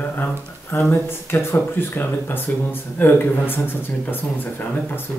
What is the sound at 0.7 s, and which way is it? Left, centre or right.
Speech, left.